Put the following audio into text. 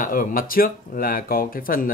Ở mặt trước là có cái phần.